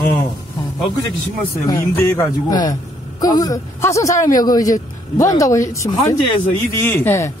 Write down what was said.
엊그저께 심었어요. 임대해가지고. 네. 그 화순 사람이요. 그 이제 뭐 한다고 심었어요? 한재에서 일이 네.